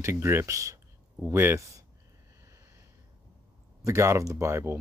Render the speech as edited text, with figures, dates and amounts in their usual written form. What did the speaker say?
To grips with the God of the Bible.